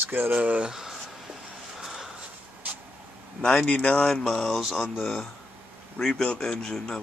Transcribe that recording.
It's got a 99 miles on the rebuilt engine. I